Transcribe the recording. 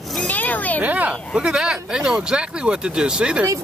Blue in Yeah, look at that. They know exactly what to do. See, they're